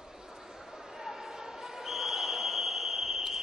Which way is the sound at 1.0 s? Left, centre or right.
Centre.